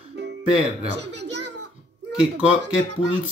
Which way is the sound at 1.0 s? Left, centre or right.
Right.